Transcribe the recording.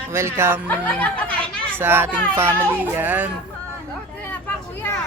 Welcome sa ating family. Yan.